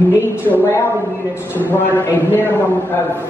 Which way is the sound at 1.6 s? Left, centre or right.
Left.